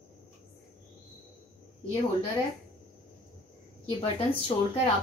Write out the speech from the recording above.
ये होल्डर है, ये बटन्स छोड़कर आप।